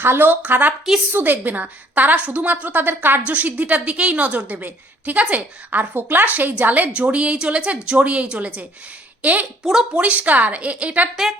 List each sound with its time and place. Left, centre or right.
0.0 s a woman's voice: right
3.2 s a woman's voice: right
5.9 s a woman's voice: right